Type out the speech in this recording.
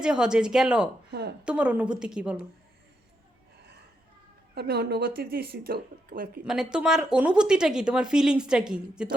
যে হজে গেল, তোমার অনুভূতি কি বলো? আমি অনুভূতি দিয়েছি তো। মানে তোমার অনুভূতিটা কি, তোমার ফিলিংসটা কি যে?